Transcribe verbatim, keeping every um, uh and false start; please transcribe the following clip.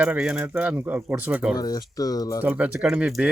ಏನೈತೆ ಅದನ್ನ ಕೊಡಿಸ್ಬೇಕು ಅವ್ರು. ಎಷ್ಟು ಲಾಸ್? ಸ್ವಲ್ಪ ಹೆಚ್ಚು ಕಡಿಮೆ.